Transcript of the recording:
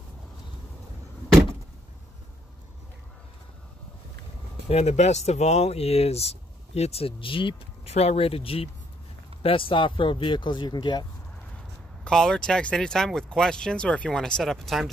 And the best of all is it's a Jeep, trail rated Jeep, best off-road vehicles you can get. Call or text anytime with questions, or if you want to set up a time to